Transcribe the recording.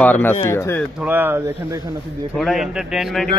فارمیسی آ۔ ایتھے تھوڑا دیکھن اسیں دیکھ تھوڑا انٹرٹینمنٹ۔